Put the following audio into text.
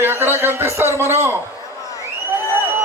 ఎకరాకి ఎంత ఇస్తారు మనం?